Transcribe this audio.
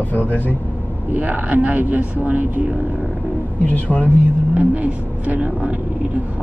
Feel dizzy? Yeah, and I just wanted you in the room. You just wanted me in the room? And I didn't want you to